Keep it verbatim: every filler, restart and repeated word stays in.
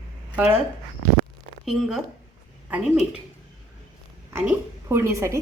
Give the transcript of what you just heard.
हळद, हिंग आणि मीठ आणि फोडणीसाठी.